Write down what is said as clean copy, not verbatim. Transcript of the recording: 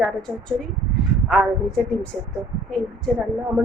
ডাঁটা চচ্চড়ি, আর হয়েছে ডিম সেদ্ধ। এই হচ্ছে রান্না আমার।